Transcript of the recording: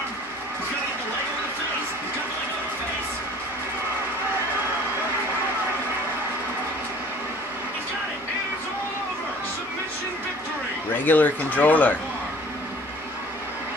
He's got to get the leg over the face. He's got the leg over the face. He's got it. It is all over. Submission victory. Regular controller.